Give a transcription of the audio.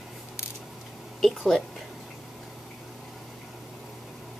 A clip.